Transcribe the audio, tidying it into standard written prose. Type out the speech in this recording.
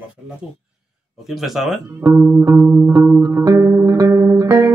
M ap fè l la tou. Ok, m fè sa, wè.